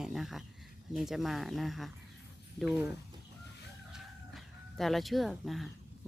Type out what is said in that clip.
นะคะวันนี้จะมานะคะ ดู แต่ละเชือกนะคะ